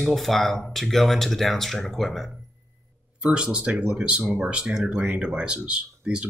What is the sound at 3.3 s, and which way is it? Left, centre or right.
Speech, centre.